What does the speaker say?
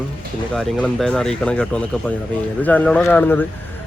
പിന്നെ കാര്യങ്ങൾ എന്തായെന്ന് അറിയിക്കണം കേട്ടോ എന്നൊക്കെ പറഞ്ഞു. അപ്പോൾ ഏത് ചാനലാണോ കാണുന്നത്.